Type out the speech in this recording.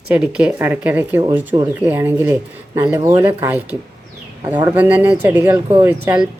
ചെടിക്ക് ഇടയ്ക്കിടയ്ക്ക് ഒഴിച്ചു കൊടുക്കുകയാണെങ്കിൽ നല്ലപോലെ കായ്ക്കും. അതോടൊപ്പം തന്നെ ചെടികൾക്ക് ഒഴിച്ചാൽ.